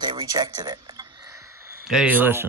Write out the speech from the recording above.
They rejected it. Hey, listen.